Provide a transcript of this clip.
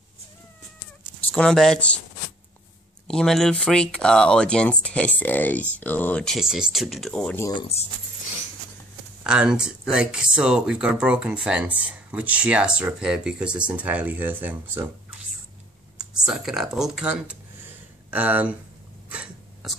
What's going on, Beds? Are you my little freak? Oh, audience kisses. Oh, kisses to the audience. And, like, so we've got a broken fence, which she has to repair because it's entirely her thing, so. Suck it up, old cunt. That's